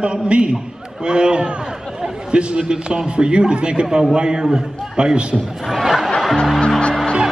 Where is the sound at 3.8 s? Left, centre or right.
Centre.